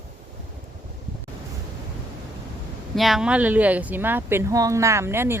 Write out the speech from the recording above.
ย่างมาเรื่อยๆ ก็สิมาเป็นฮ่องน้ำแนวนี้